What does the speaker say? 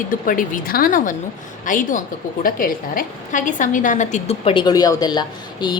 ತಿದ್ದುಪಡಿ ವಿಧಾನವನ್ನು 5 ಅಂಕಕ್ಕೂ ಕೂಡ ಕೇಳ್ತಾರೆ. ಹಾಗೆ ಸಂವಿಧಾನ ತಿದ್ದುಪಡಿಗಳು ಯಾವುದೆಲ್ಲ, ಈ